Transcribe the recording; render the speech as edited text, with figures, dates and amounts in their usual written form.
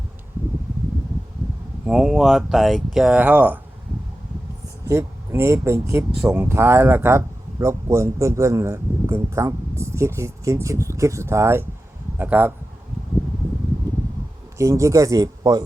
我話大家好 คลิปนี้เป็นคลิปส่งท้ายแล้วครับ รบกวนเพื่อนๆเป็นครั้งคลิปสุดท้ายนะครับ 今日个是8。